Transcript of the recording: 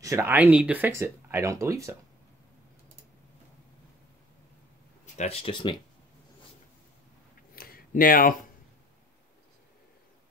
Should I need to fix it? I don't believe so. That's just me. Now,